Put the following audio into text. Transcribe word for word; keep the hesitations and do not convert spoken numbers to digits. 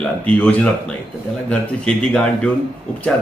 आणि ती योजनाच नाही, तर त्याला घरची शेती गहाण ठेवून उपचार.